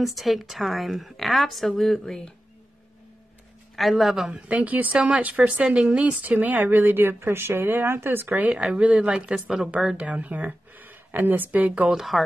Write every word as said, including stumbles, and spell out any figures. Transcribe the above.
Take time. Absolutely. I love them. Thank you so much for sending these to me. I really do appreciate it. Aren't those great? I really like this little bird down here and this big gold heart.